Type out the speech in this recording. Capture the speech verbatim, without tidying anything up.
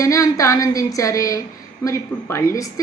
అంత ఆనందించారే, మరి ఇప్పుడు పళ్ళిస్తే.